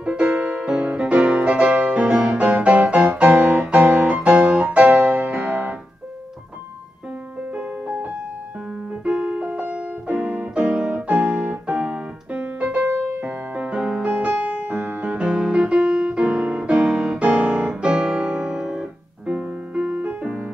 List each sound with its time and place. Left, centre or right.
0.0 s music: right
4.6 s keyboard: right
7.5 s music: right
9.0 s piano: right
11.0 s music: right
12.3 s keyboard: right
12.6 s music: right
15.2 s music: centre
17.2 s piano: right
19.2 s music: right